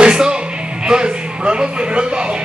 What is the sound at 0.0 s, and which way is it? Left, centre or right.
Music, centre.